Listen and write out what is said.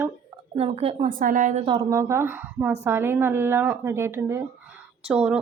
നമുക്ക് മസാല ആയത് തുറന്നു നോക്കാം. മസാലയും നല്ല റെഡി ആയിട്ടുണ്ട്. ചോറ്.